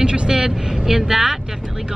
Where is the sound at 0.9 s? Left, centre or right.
Centre.